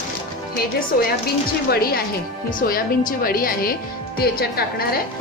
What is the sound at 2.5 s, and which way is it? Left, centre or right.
Speech, left.